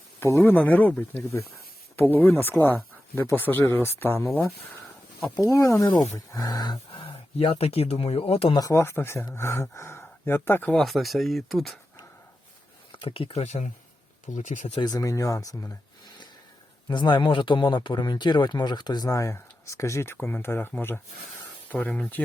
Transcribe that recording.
Половина не робить, якби. Половина скла, де пасажир, розтанула, а половина не робить. Я такий думаю, ото нахвастався. Я так хвастався, і тут такий, коротше, получився цей зими нюанс у мене. Не знаю, може, то можна поремонтувати, може, хтось знає. Скажіть в коментарях, може, поремонтувати.